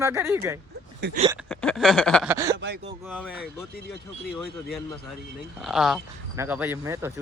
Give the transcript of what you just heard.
કરી ગઈ. ભાઈ, કોક હવે ગોતી દ્યો, છોકરી હોય તો ધ્યાનમાં સારી નહીં. હા, નકા પછી મેં તો.